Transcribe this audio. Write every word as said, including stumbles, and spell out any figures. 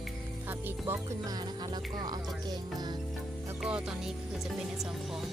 ทำอิฐบล็อกขึ้นมานะคะ แล้วก็เอาตะแกรงมา แล้วก็ตอนนี้คือจะเป็นในส่วนของ